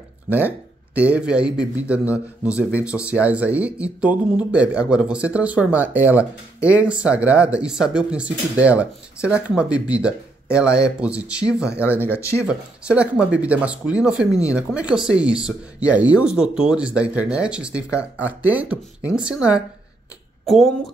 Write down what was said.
né? Teve aí bebida nos eventos sociais aí e todo mundo bebe. Agora, você transformar ela em sagrada e saber o princípio dela. Será que uma bebida ela é positiva? Ela é negativa? Será que uma bebida é masculina ou feminina? Como é que eu sei isso? E aí os doutores da internet, eles têm que ficar atentos em ensinar como